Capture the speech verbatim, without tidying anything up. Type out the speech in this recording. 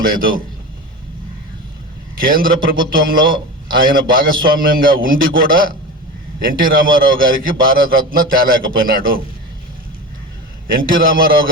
లేదు. కేంద్ర ప్రభుత్వంలో ఆయన భాగస్వామ్యంగా ఉండి కూడా ఎన్టీ రామారావు గారికి భారతరత్న తేలేకపోయినాడు. ఎన్టీ రామారావు.